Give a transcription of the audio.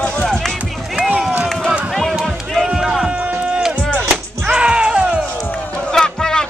What's up, bro?